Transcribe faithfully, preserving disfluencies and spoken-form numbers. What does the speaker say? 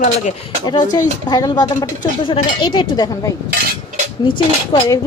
ভালো লাগে। এটা হচ্ছে ভাইরাল বাদাম বাটি, চোদ্দোশো টাকা। এটা একটু দেখান ভাই, নিচে স্কোয়ার এগুলো।